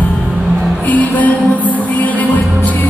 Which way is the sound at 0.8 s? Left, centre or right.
Left.